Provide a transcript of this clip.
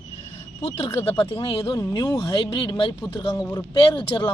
பூத்துருக்கிறத பார்த்தீங்கன்னா ஏதோ new hybrid மாதிரி பூத்துருக்காங்க. ஒரு பேர் வச்சிடலாம்.